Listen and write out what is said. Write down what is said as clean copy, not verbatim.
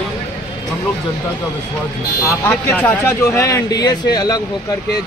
हम लोग जनता का विश्वास जीते। आपके चाचा जो है एनडीए से अलग होकर के।